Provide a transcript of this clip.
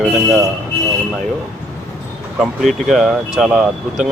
విధంగా ఉన్నాయో కంప్లీట్గా చాలా అద్భుతంగా.